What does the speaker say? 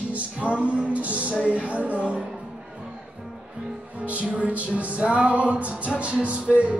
She's come to say hello. She reaches out to touch his face.